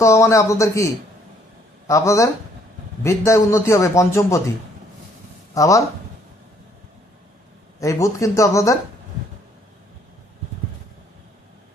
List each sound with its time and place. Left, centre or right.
0.0 s a man's voice: centre
1.9 s a man's voice: centre
5.5 s a man's voice: centre
7.8 s a man's voice: centre